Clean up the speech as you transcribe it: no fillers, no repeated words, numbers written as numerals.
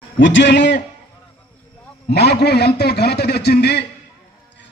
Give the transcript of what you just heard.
ఉద్యమం మాకు ఎంతో ఘనత తెచ్చింది.